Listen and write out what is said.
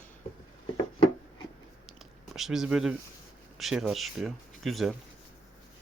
İşte bizi böyle bir şey karşılıyor. Güzel.